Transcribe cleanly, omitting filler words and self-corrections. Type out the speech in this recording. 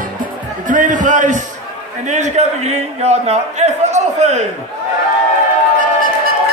De tweede prijs in deze categorie gaat naar F. Alphen.